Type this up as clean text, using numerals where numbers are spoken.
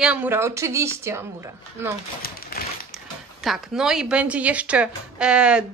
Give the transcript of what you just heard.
I Amura, oczywiście Amura. No. Tak, no i będzie jeszcze.